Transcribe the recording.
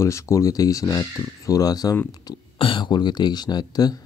Qo'lga tegishini aytdi. So'rasam, qo'lga tegishini aytdi.